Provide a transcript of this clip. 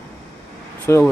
Целый.